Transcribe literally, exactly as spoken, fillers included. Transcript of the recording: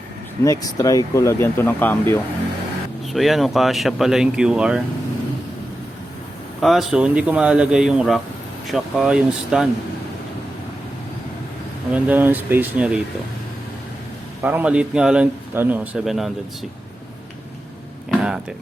Next, try ko lagyan to ng cambio. So yan, oh, kasya pala yung Q R. Kaso, hindi ko malagay yung rack tsaka yung stand. Maganda ng space niya rito. Parang maliit nga lang, ano, seven hundred C. Yan natin.